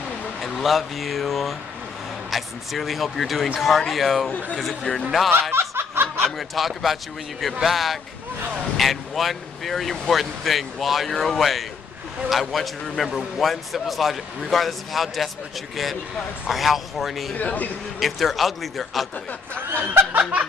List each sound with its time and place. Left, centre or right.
0.4 s a man's voice: centre
5.5 s snicker: right
6.3 s a man's voice: centre
17.4 s a man's voice: left
17.9 s a man's voice: centre
19.6 s speech: right
20.2 s snicker: right